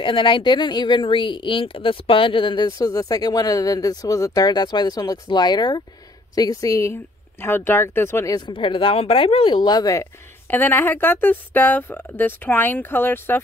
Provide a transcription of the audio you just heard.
And then I didn't even re-ink the sponge, and then this was the second one, and then this was the third. That's why this one looks lighter. So you can see how dark this one is compared to that one, but I really love it. And then I had got this stuff, this twine color stuff.